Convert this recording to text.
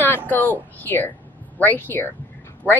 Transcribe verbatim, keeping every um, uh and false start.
Not go here. Right here. Right.